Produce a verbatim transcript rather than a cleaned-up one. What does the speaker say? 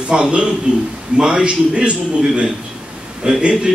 Falando mais do mesmo movimento. É, entre